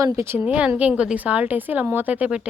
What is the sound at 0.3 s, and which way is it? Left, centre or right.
A woman's voice, centre.